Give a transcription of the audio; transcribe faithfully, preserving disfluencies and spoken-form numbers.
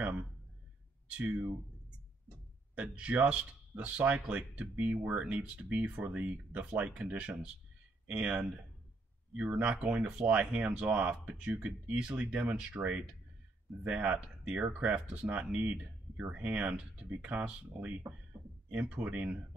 To adjust the cyclic to be where it needs to be for the, the flight conditions. And you're not going to fly hands off, but you could easily demonstrate that the aircraft does not need your hand to be constantly inputting.